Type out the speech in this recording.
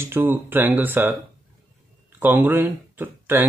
Two triangles are congruent, तो triangle.